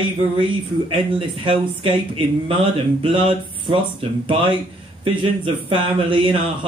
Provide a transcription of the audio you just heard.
Bravery through endless hellscape in mud and blood, frost and bite, visions of family in our